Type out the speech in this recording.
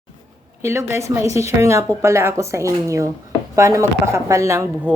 Hello guys, may isi-share nga po pala ako sa inyo paano magpakapal ng buhok.